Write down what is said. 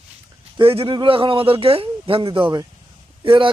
তো এই জিনিসগুলো এখন আমাদেরকে ধ্যান দিতে হবে। এর।